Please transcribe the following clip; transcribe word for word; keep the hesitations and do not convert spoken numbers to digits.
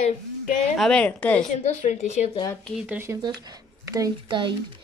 ¿Qué? A ver, ¿qué es? trescientos treinta y siete, aquí trescientos treinta.